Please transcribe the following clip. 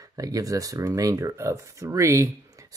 That gives us a remainder of 3.